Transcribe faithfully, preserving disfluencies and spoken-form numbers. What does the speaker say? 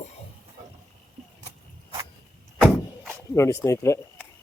ನೋಡಿ ಸ್ನೇಹಿತರೆ.